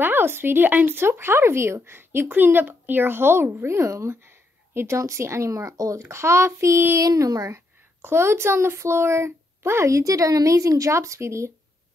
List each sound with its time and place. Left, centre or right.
0.0 s speech: right
7.0 s speech: right
7.5 s speech: right